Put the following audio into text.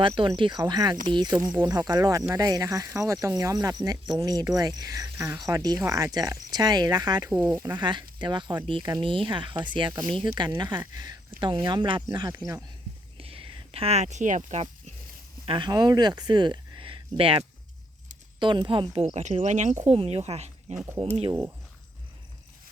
ว่าต้นที่เขาหากดีสมบูรณ์เขาก็รอดมาได้นะคะเขาก็ต้องยอมรับในตรงนี้ด้วย ข้อดีเขาอาจจะใช่ราคาถูกนะคะ แต่ว่าข้อดีก็มีค่ะข้อเสียก็มีคือกันนะคะ ก็ต้องยอมรับนะคะพี่น้อง ถ้าเทียบกับ เขาเลือกซื้อ แบบ ต้นพร้อมปลูกก็ถือว่ายังคุ้มอยู่ค่ะ ยังคุ้มอยู่